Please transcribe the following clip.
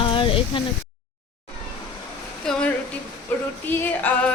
আর এখানে তো আমার রুটি রুটি।